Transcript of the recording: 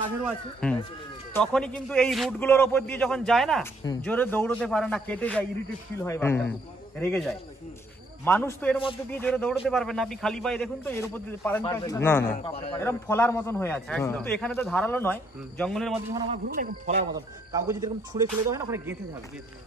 আছে। তখনই কিন্তু এই রুটগুলোর ওপর দিয়ে যখন যায় না, জোরে দৌড়তে পারে না, কেটে যায়, ইরিটেট ফিল হয়, বাঘটা খুব রেগে যায়। মানুষ তো এর মধ্যে দিয়ে জোরে দৌড়তে পারবে না। আপনি খালি পায়ে দেখুন তো, এর উপর দিয়ে পারেন না, না। এরকম ফলার মতন হয়ে আছে। কিন্তু এখানে তো ধারালো নয়, জঙ্গলের মধ্যে যখন আমরা ঘুরবো না, এরকম ফলার মতন, কাউকে যদি এরকম ছুঁড়ে ফেলে দেওয়া হয় না, ওখানে গেঁথে যাবে।